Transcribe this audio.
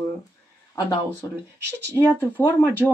adaosurile. Și iată forma.